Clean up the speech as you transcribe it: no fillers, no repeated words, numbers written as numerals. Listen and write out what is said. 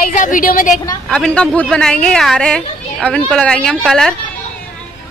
आप वीडियो में देखना। अब इनका हम भूत बनाएंगे, आ रहे हैं, अब इनको लगाएंगे हम कलर।